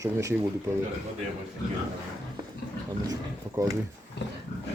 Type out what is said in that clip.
Щоб вони ще й воду пили. Зараз подивимося. А ну, показуй.